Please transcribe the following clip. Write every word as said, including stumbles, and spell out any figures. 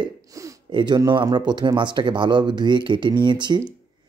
এই জন্য আমরা প্রথমে মাছটাকে ভালোভাবে ধুয়ে কেটে নিয়েছি।